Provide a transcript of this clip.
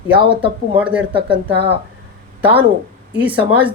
ಯಾವ ತಪ್ಪು ಮಾಡದೇ ಇರತಕ್ಕಂತಹ ತಾನು ಈ ಸಮಾಜ.